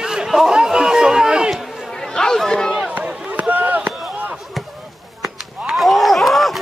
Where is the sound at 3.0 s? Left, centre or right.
Right.